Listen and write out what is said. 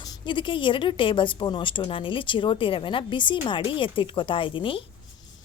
ಇದಕ್ಕೆ 2 table spoon ಅಷ್ಟು ನಾನಿಲ್ಲಿ ಚಿರೋಟಿ ರವೆನ ಬಿಸಿ ಮಾಡಿ ಎತ್ತಿಟ್ಕೋತಾ ಇದ್ದೀನಿ.